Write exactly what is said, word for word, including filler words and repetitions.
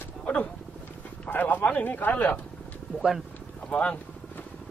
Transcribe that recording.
Aduh, K L apaan ini? K L ya? Bukan. Apaan?